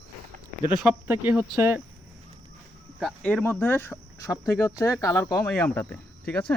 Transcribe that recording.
যেটা সব থেকে হচ্ছে এর মধ্যে সব থেকে হচ্ছে কালার কম এই আমটাতে, ঠিক আছে।